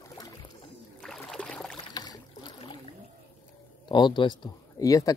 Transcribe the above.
Todo esto. Y esta